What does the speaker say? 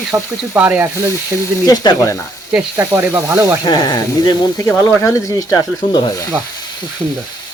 সবকিছু পারে আসলে, সে যদি চেষ্টা করে না, চেষ্টা করে বা ভালোবাসে। হ্যাঁ, নিজের মন থেকে ভালোবাসা হলে জিনিসটা আসলে সুন্দর হয়ে যায়। বাহ, খুব সুন্দর।